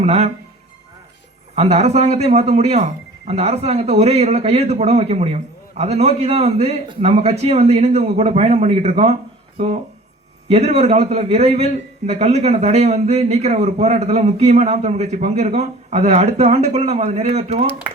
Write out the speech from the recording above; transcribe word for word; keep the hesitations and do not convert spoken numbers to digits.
அந்த அரசாங்கத்தை மாற்ற முடியும். அந்த அரசாங்கத்தை ஒரே இரவுல கையெழுத்து போடவும் வைக்க முடியும். அதை நோக்கி தான் வந்து நம்ம கட்சியை வந்து இணைந்து உங்க கூட பயணம் பண்ணிக்கிட்டு இருக்கோம். ஸோ எதிர்வரும் காலத்தில் விரைவில் இந்த கல்லுக்கான தடையை வந்து நீக்கிற ஒரு போராட்டத்தில் முக்கியமாக நாம் தமிழர் கட்சி பங்கு இருக்கும். அதை அடுத்த ஆண்டுக்குள்ள நம்ம அதை நிறைவேற்றுவோம்.